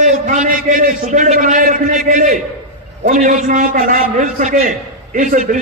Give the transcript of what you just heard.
उठाने के लिए, सुदृढ़ बनाए रखने के लिए उन योजनाओं का लाभ मिल सके, इस।